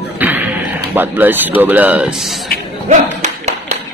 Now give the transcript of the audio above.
14-12.